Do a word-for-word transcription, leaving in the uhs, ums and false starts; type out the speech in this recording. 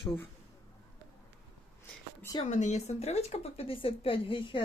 Ще в мене є травичка по п'ятдесят п'ять гейхера.